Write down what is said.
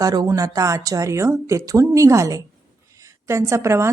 रोवून आता आचार्य तेथून निघाले. त्यांचा प्रवास.